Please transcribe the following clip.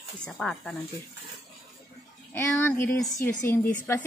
Bisa patah nanti. And it is using this plastic.